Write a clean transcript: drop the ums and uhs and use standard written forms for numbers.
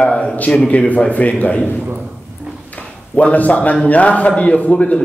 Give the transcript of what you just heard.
Ceedu ke be fay fe ngay. Wala sa na ɲa xadiya fo be ga